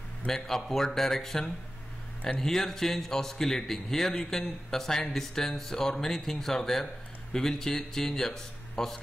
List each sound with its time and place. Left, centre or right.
0.3 s speech: centre